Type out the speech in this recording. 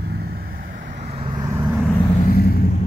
(no speech)